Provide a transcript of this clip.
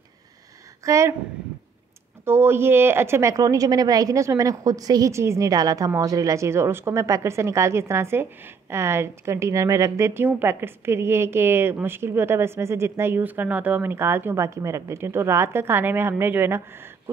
खैर तो ये अच्छा मैक्रोनी जो मैंने बनाई थी ना, उसमें मैंने खुद से ही चीज़ नहीं डाला था, मोज़रेला चीज़, और उसको मैं पैकेट से निकाल के इस तरह से कंटेनर में रख देती हूँ। पैकेट्स फिर ये है कि मुश्किल भी होता है, बस में से जितना यूज़ करना होता है वो मैं निकालती हूँ, बाकी मैं रख देती हूँ। तो रात का खाने में हमने जो है ना।